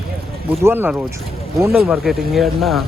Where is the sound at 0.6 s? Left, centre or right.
Centre.